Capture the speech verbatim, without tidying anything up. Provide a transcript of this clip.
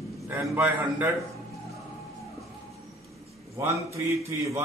Ten by hundred, one three three one.